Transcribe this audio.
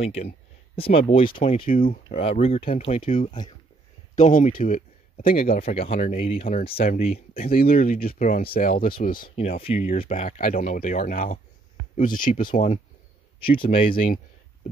Lincoln. This is my boy's 22, Ruger 10/22. Don't hold me to it. I think I got it for like 180, 170. They literally just put it on sale. This was, you know, a few years back. I don't know what they are now. It was the cheapest one. Shoots amazing.